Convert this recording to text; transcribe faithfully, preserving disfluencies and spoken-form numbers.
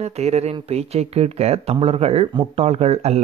தேரரின் பேச்சைக் கேட்க தமிழர்கள் முட்டாள்கள் அல்ல.